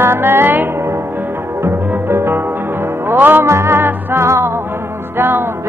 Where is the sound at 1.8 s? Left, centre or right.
Right.